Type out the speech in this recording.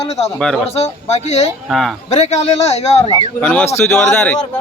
दादा. थोडस बाकी आहे. ब्रेक आलेला आहे व्यवहारला. पण वस्तू जोरदार आहे.